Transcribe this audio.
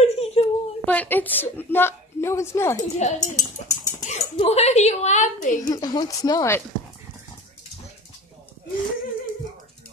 To watch. But it's not. No, it's not. Yeah, it is. Why are you laughing? No, it's not.